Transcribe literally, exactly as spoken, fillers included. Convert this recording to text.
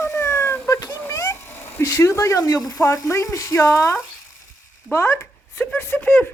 Anam, bakayım bir. Işığı da yanıyor, bu farklıymış ya. Bak, süpür süpür.